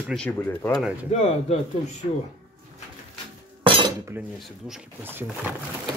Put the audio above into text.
Ключи были, правильно эти? Да, то все. Крепление сидушки, пластинки.